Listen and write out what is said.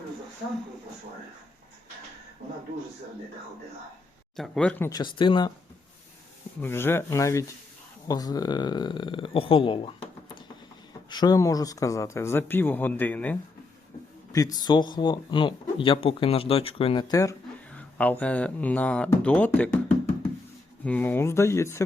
З Оксанкою посварив. Вона дуже сердита ходила. Так, верхня частина вже навіть охолола. Що я можу сказати? За півгодини підсохло. Ну, я поки наждачкою не тер, але на дотик, ну, здається,